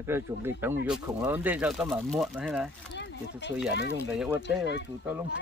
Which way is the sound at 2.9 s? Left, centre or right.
Left.